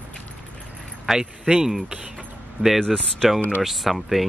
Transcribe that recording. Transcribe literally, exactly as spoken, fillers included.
I think there's a stone or something.